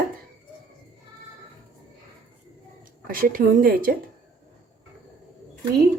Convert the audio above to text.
असे ठेवून द्यायचे. मी.